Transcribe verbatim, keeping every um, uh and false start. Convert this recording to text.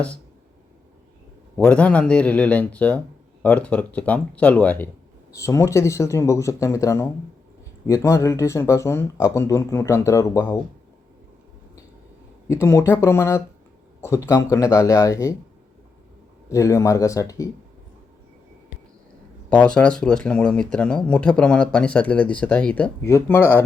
Wardha Nanded railway लाईनचं अर्थवर्कचं काम चालू आहे. समोरच्या दिशेला तुम्ही बघू शकता मित्रांनो, यवतमाळ रेल्वे स्टेशनपासून आपण दोन किलोमीटर अंतरावर उभा आहोत. इथं मोठ्या प्रमाणात खोदकाम करण्यात आले आहे रेल्वे मार्गासाठी. पावसाळा सुरू असल्यामुळे मित्रांनो, मोठ्या प्रमाणात पाणी साचलेलं दिसत आहे इथं. यवतमाळ.